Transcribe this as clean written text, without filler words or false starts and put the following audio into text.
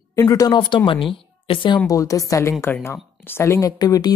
In return of the money, इसे हम बोलते हैं सेलिंग करना। Selling activity.